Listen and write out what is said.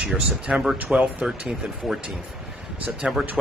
Year, September 12th, 13th, and 14th. September 12th.